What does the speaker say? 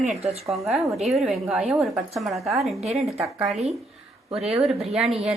எடுத்து வச்சுக்கோங்க. ஒரே ஒரு வெங்காயம், ஒரு பச்சை மிளகாய், ரெண்டே ரெண்டு தக்காளி, ஒரே ஒரு பிரியாணி.